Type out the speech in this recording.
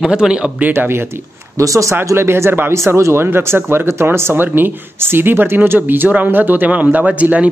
મહત્વની અપડેટ આવી હતી. દોસ્તો, 7 જુલાઈ 2022ના રોજ વનરક્ષક વર્ગ 3 સંવર્ગની સીધી ભરતીનો જે બીજો રાઉન્ડ હતો, તેમાં અમદાવાદ જિલ્લાની